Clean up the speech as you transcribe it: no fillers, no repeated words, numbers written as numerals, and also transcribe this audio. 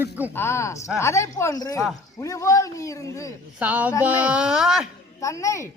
இருக்கும். அதை போன்று புலி போல் நீ இருந்து சபா தன்னை.